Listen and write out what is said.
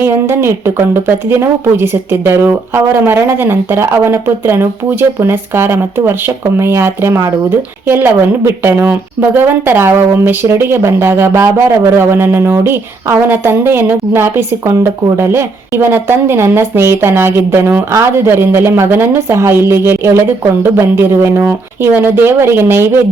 ಯೊಂದನ್ನು ಇಟ್ಟುಕೊಂಡು ಪ್ರತಿದಿನವೂ ಪೂಜಿಸುತ್ತಿದ್ದರು. ಅವರ ಮರಣದ ನಂತರ ಅವನ ಪುತ್ರನು ಪೂಜೆ ಪುನಸ್ಕಾರ ಮತ್ತು ವರ್ಷಕ್ಕೊಮ್ಮೆ ಯಾತ್ರೆ ಮಾಡುವುದು ಎಲ್ಲವನ್ನು ಬಿಟ್ಟನು. ಭಗವಂತರಾವ ಒಮ್ಮೆ ಶಿರಡಿಗೆ ಬಂದಾಗ ಬಾಬಾರವರು ಅವನನ್ನು ನೋಡಿ ಅವನ ತಂದೆಯನ್ನು ಜ್ಞಾಪಿಸಿಕೊಂಡ ಕೂಡಲೇ, ಇವನ ತಂದೆ ನನ್ನ ಸ್ನೇಹಿತನಾಗಿದ್ದನು, ಆದುದರಿಂದಲೇ ಮಗನನ್ನು ಸಹ ಇಲ್ಲಿಗೆ ಎಳೆದುಕೊಂಡು ಬಂದಿರುವೆನು. ಇವನು ದೇವರಿಗೆ ನೈವೇದ್ಯ.